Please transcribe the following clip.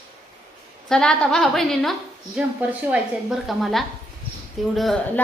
चला आता भावा बहिणीनं, जम्पर शिवायचे आहेत बरं का मला तेवढं.